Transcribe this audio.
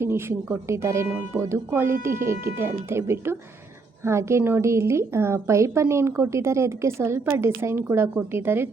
Finishing ಕೊಟ್ಟಿದ್ದಾರೆ, ನೋಡ್ಬೋದು quality ಹೇಗಿದೆ ಅಂತ ಹೇಳ್ಬಿಟ್ಟು. ಹಾಗೆ ನೋಡಿ, ಇಲ್ಲಿ ಪೈಪನ್ನು ಏನು ಕೊಟ್ಟಿದ್ದಾರೆ, ಅದಕ್ಕೆ ಸ್ವಲ್ಪ ಡಿಸೈನ್ ಕೂಡ ಕೊಟ್ಟಿದ್ದಾರೆ.